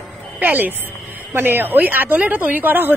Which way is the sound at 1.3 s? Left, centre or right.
Right.